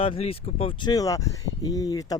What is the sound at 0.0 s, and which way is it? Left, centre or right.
Speech, left.